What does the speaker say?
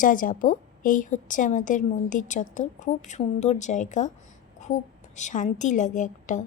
যাব। এই হচ্ছে আমাদের মন্দির চত্বর, খুব সুন্দর জায়গা, খুব শান্তি লাগে একটা।